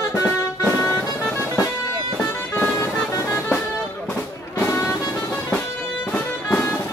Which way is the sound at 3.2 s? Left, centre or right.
Left.